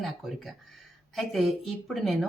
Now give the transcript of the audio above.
నా కోరిక. అయితే ఇప్పుడు నేను